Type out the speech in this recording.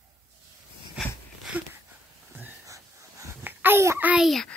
Aya, aya.